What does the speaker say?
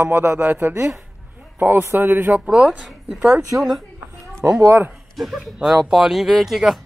A moda Daita ali. Paulo Sandri já pronto. E partiu, né? Vambora. Aí, ó, o Paulinho veio aqui.